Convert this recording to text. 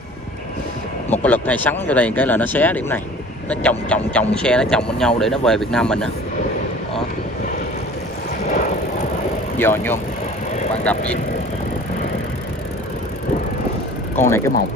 Một cái lực hay sắn vô đây cái là nó xé điểm này, nó chồng chồng chồng xe nó chồng bên nhau để nó về Việt Nam mình đó. Giò nhôm bàn đạp zin. Con này cái màu.